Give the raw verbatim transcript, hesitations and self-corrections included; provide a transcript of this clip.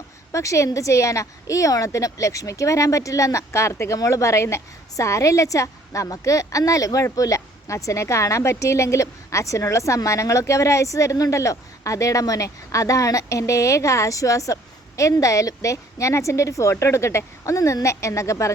പക്ഷെ എന്ത് ചെയ്യാനാ, ഈ ഓണത്തിനും ലക്ഷ്മിക്ക് വരാൻ പറ്റില്ലെന്നാ കാർത്തിക മോള് പറയുന്നേ. സാരമില്ല അച്ഛാ, നമുക്ക് എന്നാലും കുഴപ്പമില്ല. അച്ഛനെ കാണാൻ പറ്റിയില്ലെങ്കിലും അച്ഛനുള്ള സമ്മാനങ്ങളൊക്കെ അവർ അയച്ചു തരുന്നുണ്ടല്ലോ. അതേടാ മോനെ, അതാണ് എന്റെ ഏക ആശ്വാസം. എന്തായാലും ദേ ഞാൻ അച്ഛന്റെ ഒരു ഫോട്ടോ എടുക്കട്ടെ, ഒന്ന് നിന്നേ എന്നൊക്കെ പറഞ്ഞ്.